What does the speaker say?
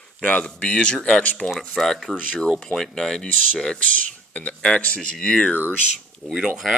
Now the B is your exponent factor, 0.96, and the X is years. We don't have